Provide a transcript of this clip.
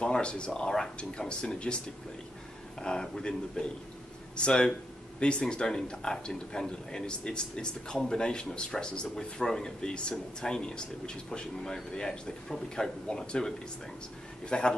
Viruses are acting kind of synergistically within the bee. So these things don't act independently, and it's the combination of stresses that we're throwing at bees simultaneously which is pushing them over the edge. They could probably cope with one or two of these things. If they had